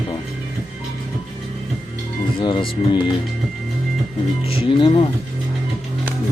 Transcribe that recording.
Зараз ми її відчинимо.